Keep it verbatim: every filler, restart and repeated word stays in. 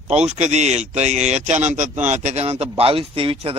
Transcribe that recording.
पाऊस कधी येईल? तर याच्यानंतर त्याच्यानंतर बावीस तेवीसच्या.